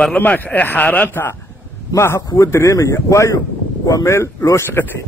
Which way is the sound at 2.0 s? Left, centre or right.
Left.